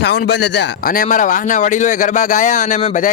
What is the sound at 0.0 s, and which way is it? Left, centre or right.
Speech, left.